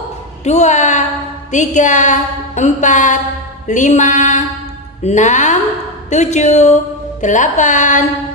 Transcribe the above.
2, 3, 4, 5, 6, 7, 8.